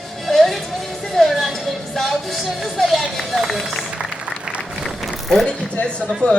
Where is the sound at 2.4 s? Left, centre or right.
Centre.